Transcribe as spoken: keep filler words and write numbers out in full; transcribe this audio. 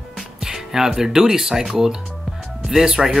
Now if they're duty cycled, this right here